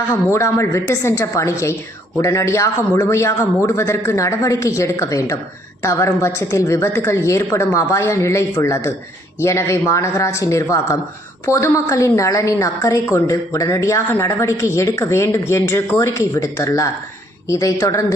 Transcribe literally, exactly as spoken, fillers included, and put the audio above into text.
மூடாமல் விட்டு சென்ற பணியை உடனடியாக முழுமையாக மூடுவதற்கு நடவடிக்கை எடுக்க வேண்டும். தவறும் பட்சத்தில் விபத்துகள் ஏற்படும் அபாய நிலை உள்ளது. எனவே மாநகராட்சி நிர்வாகம் பொதுமக்களின் நலனின் அக்கறை கொண்டு உடனடியாக நடவடிக்கை எடுக்க வேண்டும் என்று கோரிக்கை விடுத்துள்ளார். இதைத் தொடர்ந்து.